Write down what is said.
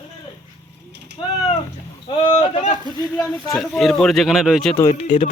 আচ্ছা, এরপরে যেখানে রয়েছে তো এর।